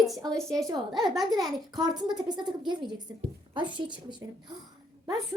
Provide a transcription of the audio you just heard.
Alışverişi oldu. Evet, bence de yani kartını da tepesine takıp gezmeyeceksin. Ay, şu şey çıkmış benim. Ben şu